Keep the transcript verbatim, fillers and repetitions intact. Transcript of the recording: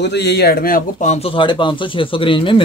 तो यही ऐड में आपको पाँच सौ, साढ़े पाँच सौ, छह सौ के रेंज में।